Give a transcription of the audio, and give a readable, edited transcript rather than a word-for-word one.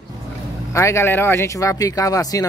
Aí, galera, ó, a gente vai aplicar a vacina.